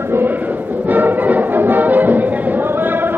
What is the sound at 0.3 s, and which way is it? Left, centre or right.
Music, right.